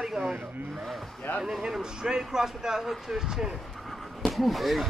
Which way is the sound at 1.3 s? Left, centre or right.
Left.